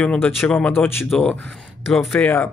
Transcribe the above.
Da će Roma doći do trofeja.